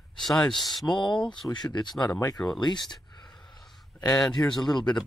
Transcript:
Size small, so it's not a micro at least. And here's a little bit of